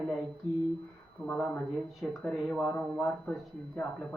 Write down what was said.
आहे की तुम्हाला म्हणजे शेतकरी हे वारंवार तहसीलच्या आपल्या.